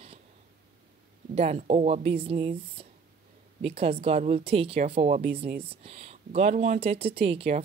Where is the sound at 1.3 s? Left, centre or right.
Right.